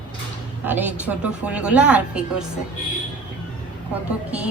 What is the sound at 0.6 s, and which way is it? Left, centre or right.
A woman's voice, centre.